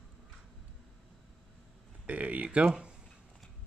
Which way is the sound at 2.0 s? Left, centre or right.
Right.